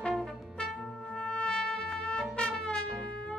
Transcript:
(no speech)